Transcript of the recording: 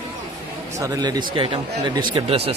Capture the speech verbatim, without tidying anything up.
सारे लेडीज़ के item, ladies के ड्रेसेस।